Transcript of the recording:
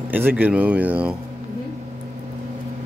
It's a good movie though. Mm-hmm.